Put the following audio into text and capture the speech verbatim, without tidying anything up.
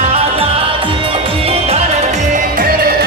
आजादी की धरती।